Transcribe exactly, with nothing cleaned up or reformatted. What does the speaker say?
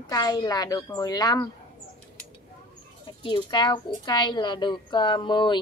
Cây là được mười lăm. Chiều cao của cây là được mười.